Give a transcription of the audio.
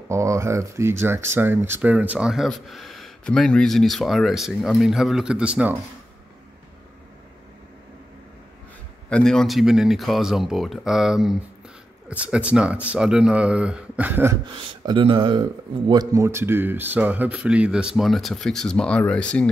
Have the exact same experience I have. The main reason is for iRacing. I mean, have a look at this now. And there aren't even any cars on board. It's nuts. I don't know. I don't know what more to do. So hopefully this monitor fixes my iRacing.